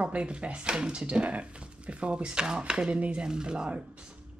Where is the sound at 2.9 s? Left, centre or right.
Right.